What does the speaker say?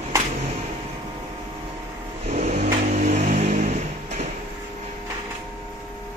(no speech)